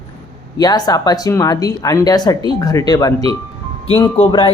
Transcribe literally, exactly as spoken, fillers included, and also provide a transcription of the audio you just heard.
या सापाची मादी अंड्यासाठी घरटे बांधते. King cobra.